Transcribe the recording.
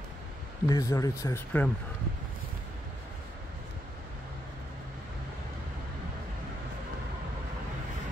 Dizalica je spremna.